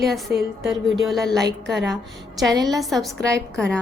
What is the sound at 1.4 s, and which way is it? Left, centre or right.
Speech, right.